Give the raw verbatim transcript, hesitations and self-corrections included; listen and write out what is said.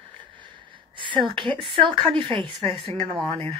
Silk, silk on your face first thing in the morning.